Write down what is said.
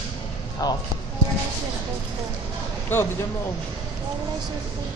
Ako. Nawala yung cellphone ko. Ikaw, bigyan mo ako. Nawala yung cellphone.